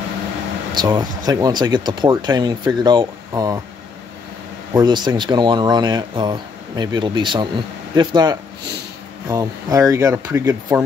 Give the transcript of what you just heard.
So I think once I get the port timing figured out, where this thing's going to want to run at, maybe it'll be something. If not, I already got a pretty good formula.